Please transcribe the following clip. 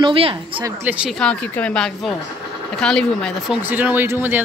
Over here, because I literally can't keep coming back and forth. I can't leave you with my other phone because you don't know what you're doing with the other.